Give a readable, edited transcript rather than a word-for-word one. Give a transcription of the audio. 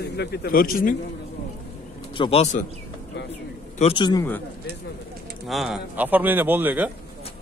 400 000? Жок, баасы 400 000бү? Оформление болду элек, э?